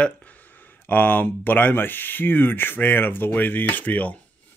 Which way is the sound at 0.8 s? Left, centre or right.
Left.